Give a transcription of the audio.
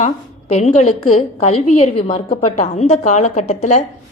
பெண்களுக்கு கல்வியறிவு மறுக்கப்பட்ட அந்த காலகட்டத்தில்.